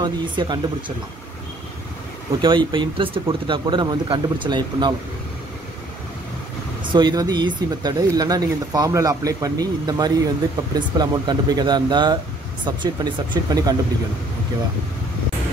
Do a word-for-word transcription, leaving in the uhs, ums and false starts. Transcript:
வந்து ஈஸியாக கண்டுபிடிச்சிடலாம், ஓகேவா? இப்போ இன்ட்ரெஸ்ட் கொடுத்துட்டா கூட நம்ம வந்து கண்டுபிடிச்சிடலாம் எப்படினாலும். ஸோ இது வந்து ஈஸி மெத்தடு. இல்லைன்னா நீங்கள் இந்த ஃபார்முலாவில் அப்ளை பண்ணி இந்த மாதிரி வந்து இப்போ பிரின்சிபல் அமௌண்ட் கண்டுபிடிக்கிறதா இருந்தால் சப்ஸ்டியூட் பண்ணி சப்ஸ்டியூட் பண்ணி கண்டுபிடிக்கணும், ஓகேவா?